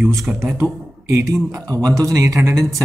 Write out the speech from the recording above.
Use करता है। तो 1800।